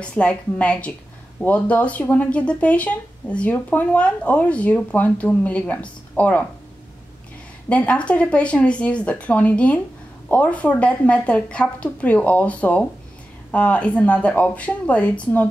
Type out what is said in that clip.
Like magic. What dose you gonna give the patient? 0.1 or 0.2 milligrams oral. Then after the patient receives the clonidine, or for that matter captopril also is another option, but it's not